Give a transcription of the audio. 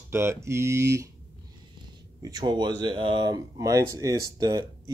The E, which one was it? Mine is the